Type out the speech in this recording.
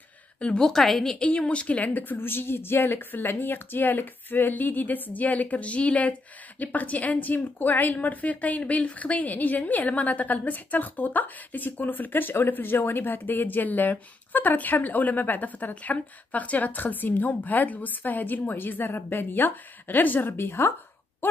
البقع، يعني اي مشكل عندك في الوجيه ديالك، في العنيق ديالك، في الليديدات ديالك، الرجيلات، les parties intimes، الكوعين، المرفقين، بين الفخذين، يعني جميع المناطق البنات، حتى الخطوطه اللي تيكونوا في الكرش اولا في الجوانب هكذايا ديال فترة الحمل اولا ما بعد فترة الحمل، فاختي غتخلصي منهم بهاد الوصفة هذه المعجزة الربانية، غير جربيها.